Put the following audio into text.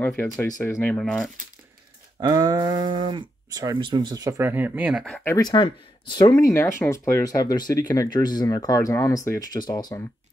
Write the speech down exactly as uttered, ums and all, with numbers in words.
Don't know if that's how you say his name or not. Um, sorry, I'm just moving some stuff around here. Man, every time, so many Nationals players have their City Connect jerseys in their cards, and honestly, it's just awesome.